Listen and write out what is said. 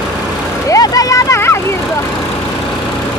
ये तो याद है गिर।